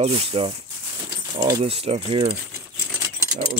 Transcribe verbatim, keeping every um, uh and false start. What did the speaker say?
Other stuff. All this stuff here. That was